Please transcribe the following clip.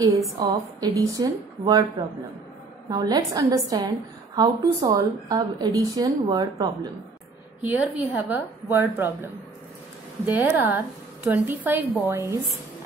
Is of addition word problem. Now let's understand how to solve a addition word problem. Here we have a word problem. There are 25 boys.